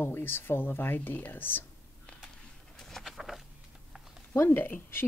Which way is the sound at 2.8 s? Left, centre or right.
Centre.